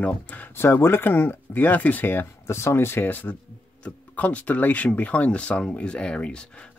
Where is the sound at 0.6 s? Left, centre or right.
Left.